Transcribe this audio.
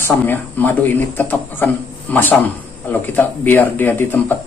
Masam ya, madu ini tetap akan masam kalau kita biar dia di tempat.